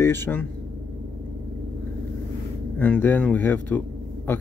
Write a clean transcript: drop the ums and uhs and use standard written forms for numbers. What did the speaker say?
And then we have to